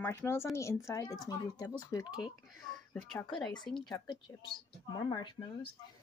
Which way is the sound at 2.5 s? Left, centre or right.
Centre.